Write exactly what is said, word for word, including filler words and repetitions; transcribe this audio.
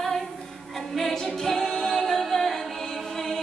And made you king of anything.